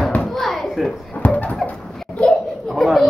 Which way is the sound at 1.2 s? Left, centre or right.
Left.